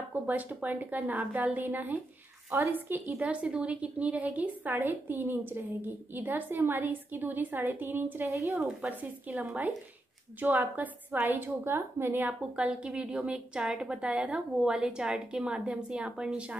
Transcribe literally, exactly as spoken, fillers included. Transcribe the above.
आपको bast point का नाप डाल देना है और इसके इधर से दूरी कितनी रहेगी, साढ़े तीन इंच रहेगी। इधर से हमारी इसकी दूरी साढ़े तीन इंच रहेगी और ऊपर से इसकी लंबाई जो आपका साइज होगा, मैंने आपको कल की वीडियो में एक चार्ट बताया था, वो वाले चार्ट के माध्यम से यहाँ पर निशान।